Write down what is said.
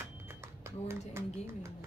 go into any game anymore.